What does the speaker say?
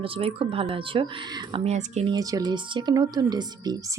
সবাই খুব ভালো আছো। আমি আজকে নিয়ে চলে এসেছি একটা নতুন রেসিপি।